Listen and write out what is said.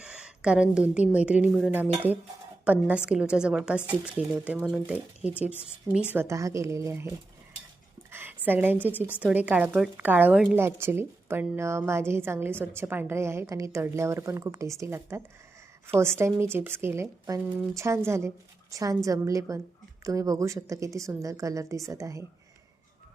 कारण 2-3 मैत्रिणी मिळून आम्ही ते 50 किलोच्या जवळपास चिप्स केले होते, म्हणून ते हे चिप्स मी स्वतः केलेले आहे. सगळ्यांचे चिप्स थोडे काळवंडले ॲक्च्युली, पण माझे हे चांगले स्वच्छ पांढरे आहेत आणि तळल्यावर पण खूप टेस्टी लागतात. फर्स्ट टाईम मी चिप्स केले, पण छान झाले, छान जमले पण. तुम्ही बघू शकता किती सुंदर कलर दिसत आहे.